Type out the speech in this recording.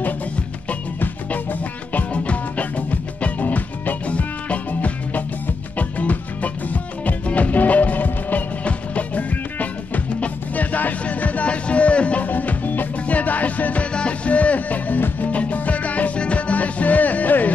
Nie daj się, nie daj się, nie daj się, nie daj się, nie daj się, nie daj się, ej.